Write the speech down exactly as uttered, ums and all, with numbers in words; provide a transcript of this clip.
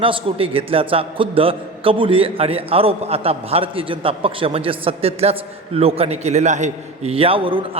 पन्नास कोटी घेतल्याचा खुद्द कबुली आणि आरोप आता भारतीय जनता पक्ष म्हणजे सत्तेतल्याच लोकांनी केलेला आहे. यावरून.